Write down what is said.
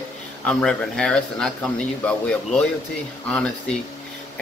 I'm Reverend Harris, and I come to you by way of loyalty, honesty,